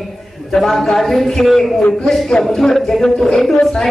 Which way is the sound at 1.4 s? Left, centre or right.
Centre.